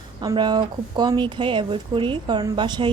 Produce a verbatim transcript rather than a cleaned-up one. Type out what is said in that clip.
আমরা খুব কমই খাই, অ্যাভয়েড করি, কারণ বাসায়।